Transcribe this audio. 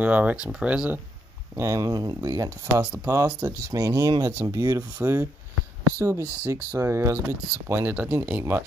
RX Impreza, and we went to Fasta Pasta, just me and him, had some beautiful food. Still a bit sick, so I was a bit disappointed. I didn't eat much.